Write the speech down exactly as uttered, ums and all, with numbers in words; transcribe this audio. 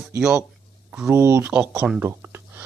York Rules of Conduct.